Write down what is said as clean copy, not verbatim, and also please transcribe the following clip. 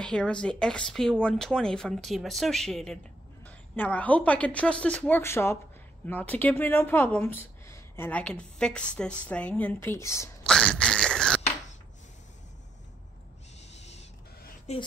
Here is the XP120 from Team Associated. Now I hope I can trust this workshop not to give me no problems, and I can fix this thing in peace. These